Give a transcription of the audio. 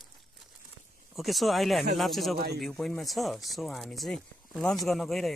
Okay, सो अहिले हामी Lapche जगतको view पोइन्टमा छ। सो हामी चाहिँ लन्च गर्न गइरहेको।